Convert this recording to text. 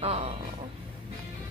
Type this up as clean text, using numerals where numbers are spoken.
Oh.